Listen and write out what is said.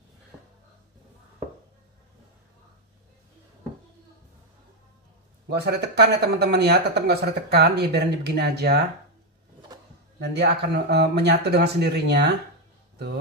Nggak usah ditekan ya teman-teman ya, tetap nggak usah ditekan, dia biarin begini aja. Dan dia akan menyatu dengan sendirinya. Tuh.